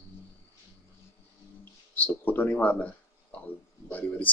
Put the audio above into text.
सबको तो नहीं मारना है और बारी बारी।